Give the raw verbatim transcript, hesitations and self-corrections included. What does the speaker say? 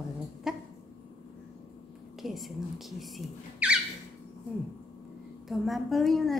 Tá? Por que você não quis ir? Hum. Tomar banho na